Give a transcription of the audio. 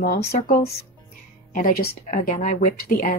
Small circles, and I just, again, I whipped the